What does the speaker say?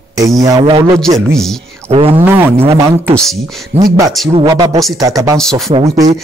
Ẹ̀yìn àwọn ọlọ́jẹ̀lú yìí, òun náà ni wọ́n máa ń tò sí nígbà tírú wa bá bọ́ síta tá a bá ń sọ fún wọn wípé.